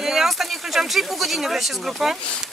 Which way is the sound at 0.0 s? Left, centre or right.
Centre.